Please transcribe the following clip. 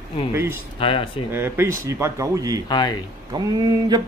Base 睇下先。 Base 892。咁一。